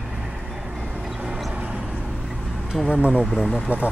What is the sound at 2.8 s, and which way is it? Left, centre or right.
Speech, right.